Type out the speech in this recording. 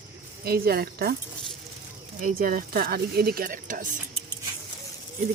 এই যে আরেকটা, এই যে আরেকটা, আর এদিকে আরেকটা আছে।